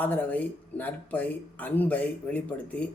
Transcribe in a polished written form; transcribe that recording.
ஆதரவை, நட்பை, அன்பை வெளிப்படுத்தி.